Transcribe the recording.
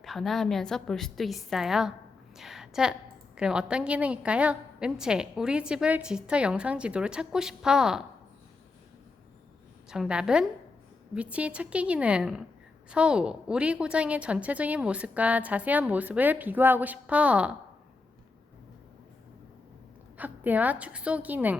변화하면서 볼 수도 있어요. 자, 그럼 어떤 기능일까요? 은채, 우리 집을 디지털 영상 지도로 찾고 싶어. 정답은 위치 찾기 기능. 서우, 우리 고장의 전체적인 모습과 자세한 모습을 비교하고 싶어. 확대와 축소 기능.